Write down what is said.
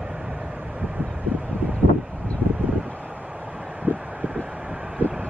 (no speech)